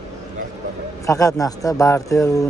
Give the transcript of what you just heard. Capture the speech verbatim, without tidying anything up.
Faqat naqdda, barter.